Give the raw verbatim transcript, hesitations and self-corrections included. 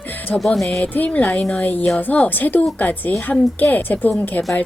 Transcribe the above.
저번에 트임 라이너에 이어서 섀도우까지 함께 제품 개발.